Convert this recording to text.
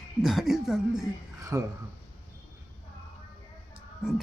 दोन्ही चांगले. हो हो.